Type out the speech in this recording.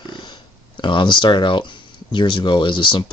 This started out years ago as a simple